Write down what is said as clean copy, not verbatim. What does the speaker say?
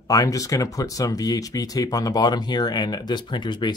I'm just going to put some VHB tape on the bottom here, and this printer is